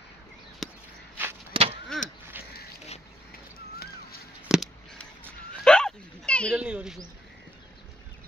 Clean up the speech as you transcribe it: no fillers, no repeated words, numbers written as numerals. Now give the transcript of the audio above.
Middle नहीं हो रही।